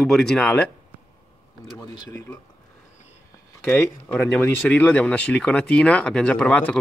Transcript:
Tubo originale. Andremo ad inserirlo. Ok, ora andiamo ad inserirlo, diamo una siliconatina. Abbiamo già provato.